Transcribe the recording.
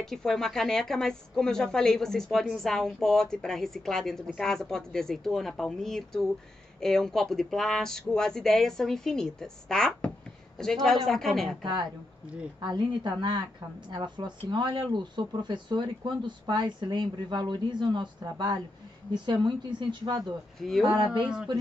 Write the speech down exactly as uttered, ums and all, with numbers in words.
Que foi uma caneca, mas como eu já falei, vocês podem usar um pote para reciclar dentro de casa, pote de azeitona, palmito, é, um copo de plástico, as ideias são infinitas, tá? A gente vai usar a caneca. Comentário. A Aline Tanaka, ela falou assim: olha, Lu, sou professora e quando os pais se lembram e valorizam o nosso trabalho, isso é muito incentivador. Viu? Parabéns por